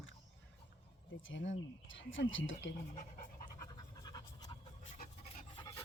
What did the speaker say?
근데 쟤는 천상 진돗개네.